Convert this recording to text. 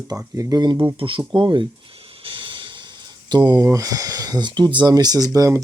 Так. Якби він був пошуковий, то тут замість SBM.